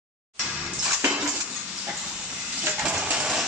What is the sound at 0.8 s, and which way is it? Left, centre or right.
Cutlery, right.